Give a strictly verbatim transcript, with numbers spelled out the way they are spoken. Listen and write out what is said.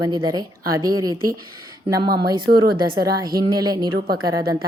ಬಂದಿದ್ದಾರೆ. ಅದೇ ರೀತಿ ನಮ್ಮ ಮೈಸೂರು ದಸರಾ ಹಿನ್ನೆಲೆ ನಿರೂಪಕರಾದಂತಹ.